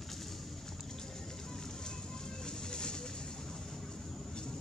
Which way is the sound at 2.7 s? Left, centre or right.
Left.